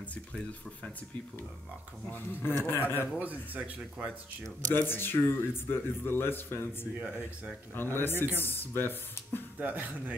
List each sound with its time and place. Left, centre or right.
0.1 s speech: centre
2.0 s a man's voice: left
3.2 s speech: right
4.7 s a man's voice: left
9.6 s speech: right